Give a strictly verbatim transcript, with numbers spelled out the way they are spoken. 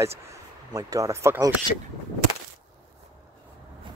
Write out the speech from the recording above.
Oh my god, I fuck, oh shit.